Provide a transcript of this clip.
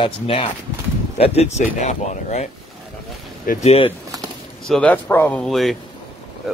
That's Nap. That did say Nap on it, right? I don't know. It did. So that's probably at